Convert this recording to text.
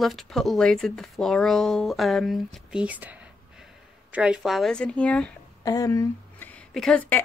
Love to put loads of the floral Pheast dried flowers in here, because it